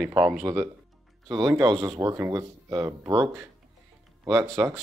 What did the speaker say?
Any problems with it. So the link I was just working with broke. Well, that sucks.